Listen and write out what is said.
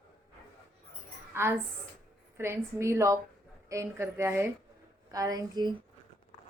आज friends, me vlog and करते आहे, कारण की.